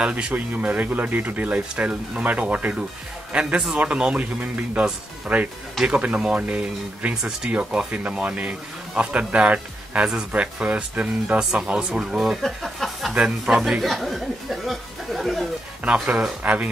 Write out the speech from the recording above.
I'll be showing you my regular day-to-day lifestyle, no matter what I do. And this is what a normal human being does, right? Wake up in the morning, drinks his tea or coffee in the morning. After that, has his breakfast, then does some household work, then probably, and after having